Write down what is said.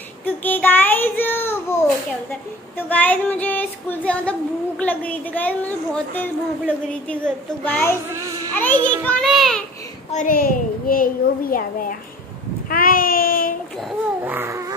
क्योंकि गाइस वो क्या बोलते हैं, तो गाइस मुझे स्कूल से मतलब भूख लग रही थी। गाइस मुझे बहुत तेज भूख लग रही थी। तो गाइस अरे ये कौन है? अरे ये यो भी आ गया। हाय।